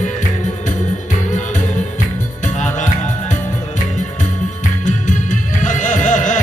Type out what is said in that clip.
사랑할 거야.